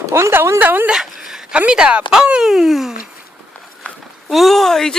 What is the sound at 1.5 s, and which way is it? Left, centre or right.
Speech, right.